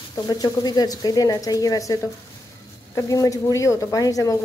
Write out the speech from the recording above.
तो बच्चों को भी घर का ही देना चाहिए। वैसे तो कभी मजबूरी हो तो बाहर से मंगवा।